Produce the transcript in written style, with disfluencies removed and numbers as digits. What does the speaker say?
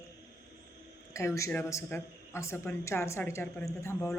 काही उशिरा बसवतात. असं पण 4-4:30पर्यंत थांबावं.